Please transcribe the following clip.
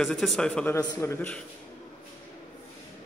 Gazete sayfaları asılabilir.